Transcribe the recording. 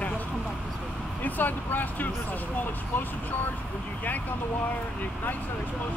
Inside the brass tube, there's a small explosive charge. When you yank on the wire, it ignites that explosive.